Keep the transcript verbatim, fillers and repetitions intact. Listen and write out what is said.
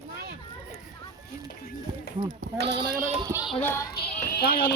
হুম, লাগা, লাগা, লাগা, লাগা, লাগা।